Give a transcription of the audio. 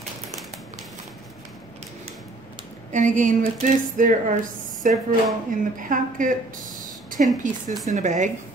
And again, with this, there are several in the packet, 10 pieces in a bag.